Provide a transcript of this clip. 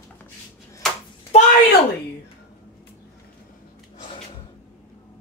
Finally!